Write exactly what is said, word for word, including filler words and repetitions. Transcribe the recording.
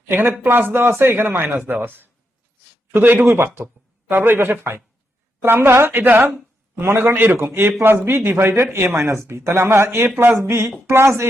এখানে প্লাস দেওয়া আছে, এখানে মাইনাস দেওয়া আছে, শুধু এইটুকুই পার্থক্য। তারপরে এই পাশে ফাইভ। তাহলে আমরা এটা মনে করেন এরকম a plus b divided a minus b। তাহলে আমরা a plus b plus a।